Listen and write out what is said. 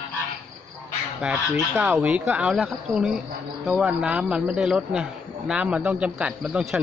8 หวี 9 หวีก็เอาแล้วครับตรงนี้เพราะว่าน้ำมันไม่ได้ลดไงน้ำมันต้องจำกัดมันต้องเฉ